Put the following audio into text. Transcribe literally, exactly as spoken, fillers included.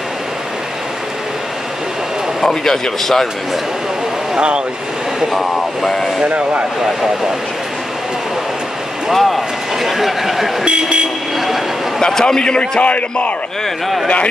Oh, you guys got a siren in there. Oh. Oh, man. No, no, watch, watch, watch, watch. Wow. Now tell me you're gonna retire tomorrow. Yeah, no. Now.